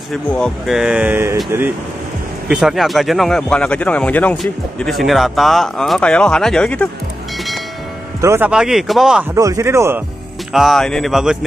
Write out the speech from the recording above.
Ribu, oke. Jadi visornya agak jenong ya, bukan agak jenong, emang jenong sih. Jadi sini rata, kayak lohan aja gitu. Terus apa lagi? Ke bawah, dul, di sini dul. Ah, ini nih bagus.